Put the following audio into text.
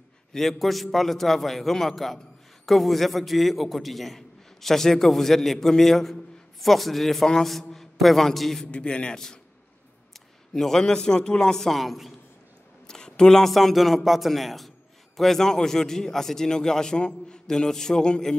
Les coachs par le travail remarquable que vous effectuez au quotidien. Sachez que vous êtes les premières forces de défense préventive du bien-être. Nous remercions tout l'ensemble de nos partenaires présents aujourd'hui à cette inauguration de notre showroom.